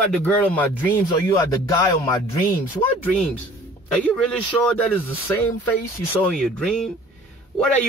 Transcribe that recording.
Are the girl of my dreams or you are the guy of my dreams. What dreams? Are you really sure that is the same face you saw in your dream? What are you?